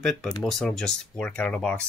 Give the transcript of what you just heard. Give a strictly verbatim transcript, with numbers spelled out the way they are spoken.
bit, but most of them just work out of the box.